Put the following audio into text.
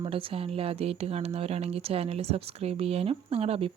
നമ്മുടെ ചാനൽ ആദ്യമായിട്ട് കാണുന്നവരാണെങ്കിൽ ചാനൽ സബ്സ്ക്രൈബ് ചെയ്യാനും നിങ്ങളുടെ അഭിപ്രായം.